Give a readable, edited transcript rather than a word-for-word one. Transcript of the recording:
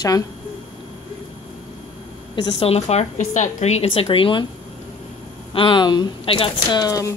Sean? Is it still in the car? It's that green, it's a green one. I got some.